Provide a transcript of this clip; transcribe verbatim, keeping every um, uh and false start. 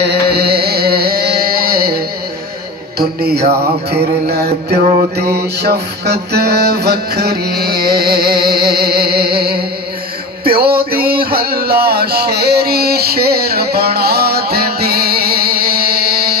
दुनिया फिर ले प्यो दी शफकत वखरी ए, प्यो दी हल्ला शेरी शेर बना देंदी।